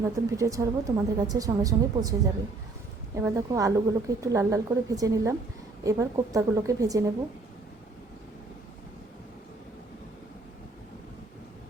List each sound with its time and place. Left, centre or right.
0.3 s a woman's voice: centre